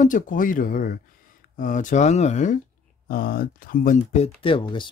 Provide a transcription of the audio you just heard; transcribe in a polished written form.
번째 코일을 저항을 한번 떼어 보겠습니다.